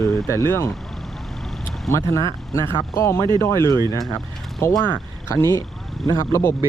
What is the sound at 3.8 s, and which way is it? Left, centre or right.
Speech, right.